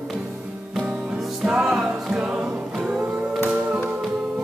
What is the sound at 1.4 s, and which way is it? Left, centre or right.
Music, centre.